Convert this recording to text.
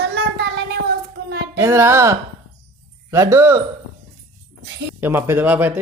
తలనే పోసుకున్నట్టు. ఏందిరా లడ్డు? ఇక మా పెద్ద బాబు అయితే.